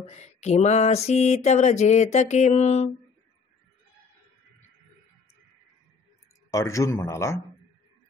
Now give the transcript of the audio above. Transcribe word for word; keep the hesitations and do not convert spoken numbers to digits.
किमासीत व्रजेत किम. अर्जुन म्हणाला.